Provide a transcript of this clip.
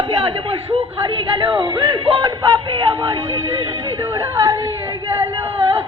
আজ আমার সুখ হারিয়ে গেল? কোন পাপে আমার সিঁদুর হারিয়ে গেল?